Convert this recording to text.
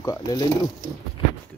Buka lain-lain dulu.